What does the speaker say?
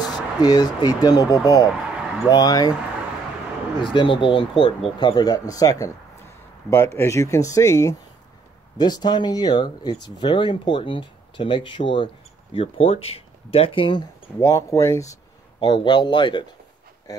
Is a dimmable bulb. Why is dimmable important? We'll cover that in a second. But as you can see, this time of year, it's very important to make sure your porch, decking, walkways are well lighted.